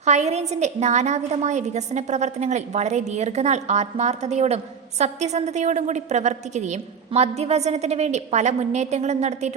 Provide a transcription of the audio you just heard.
ഹൈറേഞ്ചിന്റെ നാനാവിധമായ വികസന പ്രവർത്തനങ്ങളിൽ വളരെ ദീർഘനാൾ ആത്മാർത്ഥതയോടും സത്യസന്ധതയോടും കൂടി പ്രവർത്തിക്കുകയും മദ്യവർജനത്തിന് വേണ്ടി പല മുന്നേറ്റങ്ങളും നടത്തിയിട്ടുള്ള.